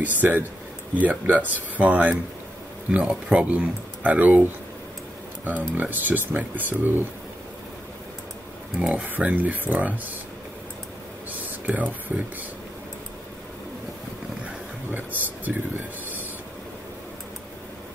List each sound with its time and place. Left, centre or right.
0.0 s speech: right
9.1 s speech: right
11.6 s speech: right
14.9 s speech: right